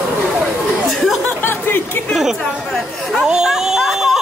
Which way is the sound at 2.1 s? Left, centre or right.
Centre.